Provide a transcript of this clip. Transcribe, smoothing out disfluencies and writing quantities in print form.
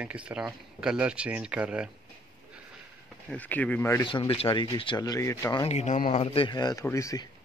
किस तरह colour change कर रहा है। इसकी भी मेडिसिन बेचारी की चल रही है, टांग ही ना मार दे है थोड़ी सी।